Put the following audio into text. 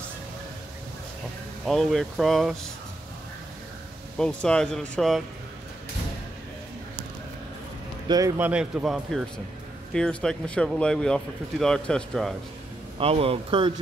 All the way across, both sides of the truck. Dave, my name's Devon Pearson. Here at Stykemain Chevrolet, we offer $50 test drives. I will encourage